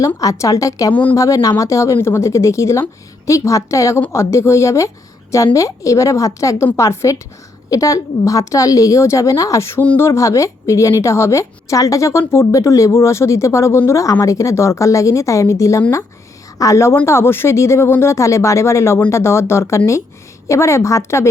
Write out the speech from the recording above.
আর চালটা কেমনভাবে নামাতে হবে আমি তোমাদেরকে দেখিয়ে দিলাম। ঠিক ভাতটা এরকম অর্ধেক হয়ে যাবে, জানবে। এবারে ভাতটা একদম পারফেক্ট, এটা ভাতটা লেগেও যাবে না আর সুন্দরভাবে বিরিয়ানিটা হবে। চালটা যখন ফুটবে একটু লেবুর রসও দিতে পারো বন্ধুরা, আমার এখানে দরকার লাগেনি তাই আমি দিলাম না। আর লবণটা অবশ্যই দিয়ে দেবে বন্ধুরা, তাহলে বারে বারে লবণটা দেওয়ার দরকার নেই। এবারে ভাতটা।